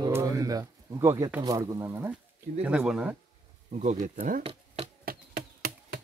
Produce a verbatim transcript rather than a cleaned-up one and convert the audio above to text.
ఇంకో కీర్తన పాడుకుందాం నాన్న, కిందకు పోనా ఇంకో కీర్తన.